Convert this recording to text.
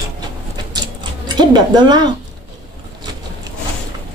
เฮ็ดแบบลาวๆ